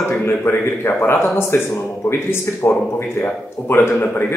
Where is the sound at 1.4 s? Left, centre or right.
Left.